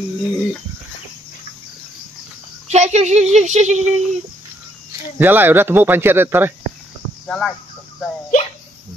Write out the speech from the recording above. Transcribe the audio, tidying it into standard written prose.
Jalai udah temu pancit dia tarik. Jalai.